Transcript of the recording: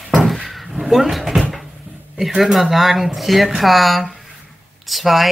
Und ich würde mal sagen, circa 2